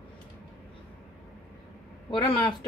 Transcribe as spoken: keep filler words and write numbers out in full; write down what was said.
What I'm after.